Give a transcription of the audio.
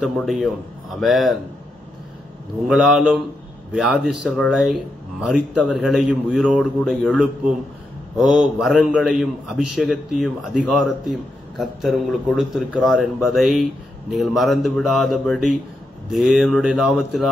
முடியும். ஆமென். உங்களாலும் வியாதிஸ்தர்களை மரித்தவர்களையும் உயிரோடு கூட எழுப்பும் வரங்களையும் அபிஷேகத்தையும் அதிகாரத்தையும் கர்த்தர் உங்களுக்கு கொடுத்திருக்கிறார் என்பதை நீங்கள் மறந்து விடாதபடி தேவனுடைய நாமத்தினால்.